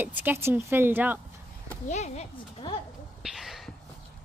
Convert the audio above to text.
It's getting filled up. Yeah, let's go.